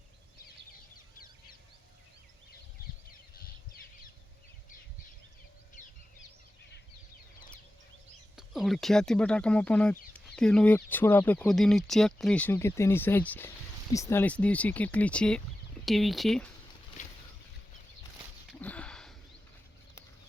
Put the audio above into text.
આપણે ખ્યાતિ બટાકામાં પણ તેનો એક છોડ આપણે ખોદીને ચેક કરીશું કે તેની સાઇઝ 45 દિવસે કેટલી છે, કેવી છે.